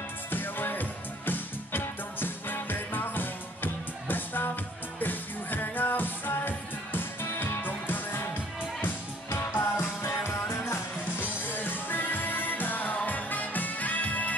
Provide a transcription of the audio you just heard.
Stay away. Don't you invade my home. Best off if you hang outside. Don't come in. I'll only run and hide. Now.